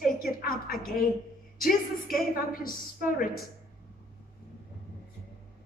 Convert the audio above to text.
Take it up again. Jesus gave up his spirit.